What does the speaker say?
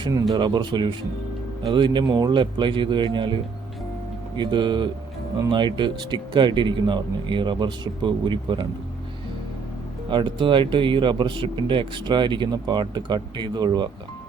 ഉണ്ട്, rubber solution. അത് ഇതിന്റെ മുകളിൽ അപ്ലൈ ചെയ്ത് കഴിഞ്ഞാൽ ഇത് നന്നായിട്ട് സ്റ്റിക്കായിട്ടിരിക്കുന്ന പറഞ്ഞു, ഈ റബ്ബർ സ്ട്രിപ്പ് ഊരിപ്പോരാണ്ട്. അടുത്തതായിട്ട് ഈ റബ്ബർ സ്ട്രിപ്പിന്റെ എക്സ്ട്രാ ഇരിക്കുന്ന പാർട്ട് കട്ട് ചെയ്ത് ഒഴിവാക്കുക.